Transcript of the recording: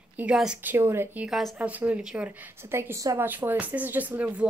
You guys killed it. You guys absolutely killed it. So thank you so much for this. This is just a little vlog.